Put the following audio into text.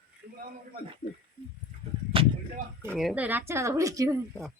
ഇങ്ങനെ. അച്ഛനതാ വിളിക്കുന്നത്.